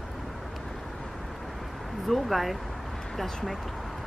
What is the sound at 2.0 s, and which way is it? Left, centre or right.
Speech, centre.